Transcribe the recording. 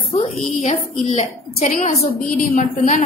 EF இல்லை, சரிங்களா? So பிடி மட்டும்தான்.